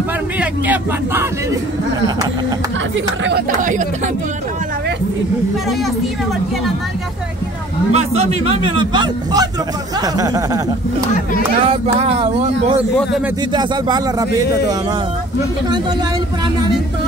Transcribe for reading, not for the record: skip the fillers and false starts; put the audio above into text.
Par mía, qué patada le di. Así no rebotaba yo tanto, agarraba la vez. Pero yo sí me golpeé la nalga hasta aquí la mano. Pasó mi mami a la par, otro patada. No, paja, vos te metiste a salvarla rapidito, tu mamá. Cuando lo él por me aventó.